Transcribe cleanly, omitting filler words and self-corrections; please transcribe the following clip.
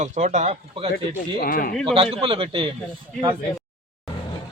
ఒక చోట కుప్పగా చేర్చి ఒక అగ్గిపుల్ల పెట్టేయండి.